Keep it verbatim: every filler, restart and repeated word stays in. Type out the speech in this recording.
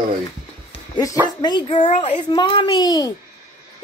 It's just me, girl. It's mommy.